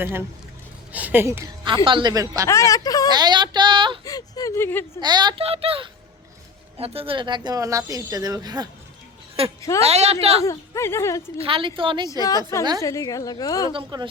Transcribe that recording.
দেখেন সেই আপার লেভেল পাটনা। এই অটো, এই অটো, অটো, এত ধরে ডাক দেবো, নাতি উঠতে দেবো। এই অটো খালি তো অনেক যাইতাছে না? চলে গেল গো। ওরকম কোনো।